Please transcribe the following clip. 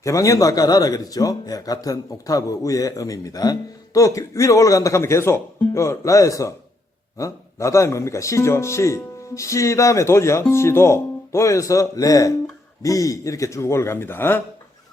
개방현도 아까 라라 그랬죠? 예, 같은 옥타브 위의 음입니다. 또 위로 올라간다 하면 계속 요 라에서 라 다음에 뭡니까? 시죠. 시. 시 다음에 도죠. 시, 도. 도에서 레, 미 이렇게 쭉 올라갑니다.